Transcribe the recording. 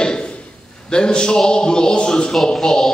Then Saul, who also is called Paul,